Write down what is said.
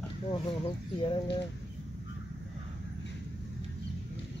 ओहो हो, पियर रंग।